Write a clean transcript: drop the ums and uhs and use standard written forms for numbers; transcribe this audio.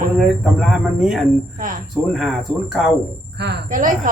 บิ่งในตำรามันมีอัน ค่ะ 05 09 ค่ะ ก็เลยเขา